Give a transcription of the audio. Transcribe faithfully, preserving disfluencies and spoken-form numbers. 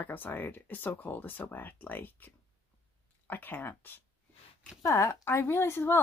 Outside, it's so cold, it's so wet, like I can't. But I realized as well,